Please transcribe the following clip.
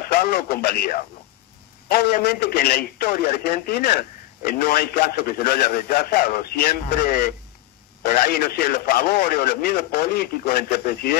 O convalidarlo. Obviamente que en la historia argentina no hay caso que se lo haya rechazado. Siempre, por ahí, no sé, los favores o los miedos políticos entre presidentes.